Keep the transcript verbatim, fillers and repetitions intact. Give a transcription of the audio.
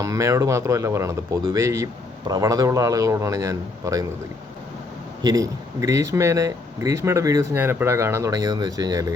അമ്മയോട് മാത്രമല്ല പറയണത്, പൊതുവേ ഈ പ്രവണതയുള്ള ആളുകളോടാണ് ഞാൻ പറയുന്നത്. ഇനി ഗ്രീഷ്മേനെ ഗ്രീഷ്മയുടെ വീഡിയോസ് ഞാൻ എപ്പോഴാണ് കാണാൻ തുടങ്ങിയതെന്ന് വെച്ച് കഴിഞ്ഞാൽ.